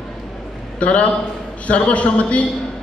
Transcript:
तर सर्वसम्मति।